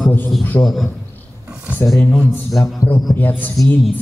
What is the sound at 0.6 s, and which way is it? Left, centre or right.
Speech, left.